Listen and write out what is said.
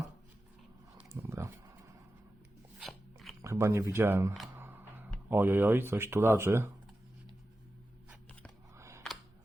Dobra. Chyba nie widziałem. Ojojoj, coś tu leży.